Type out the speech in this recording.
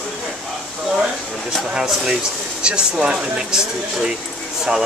And just the house leaves just slightly mixed with the salad.